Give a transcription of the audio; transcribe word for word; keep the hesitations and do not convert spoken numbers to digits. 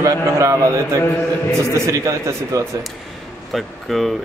Prohrávali, tak co jste si říkali v té situaci? Tak.